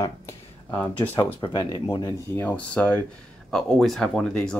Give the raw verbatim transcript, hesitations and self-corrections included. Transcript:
Um, just helps prevent it more than anything else. So I always have one of these.